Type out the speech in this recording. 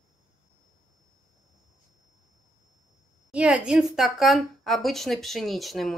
И 1 стакан обычной пшеничной муки.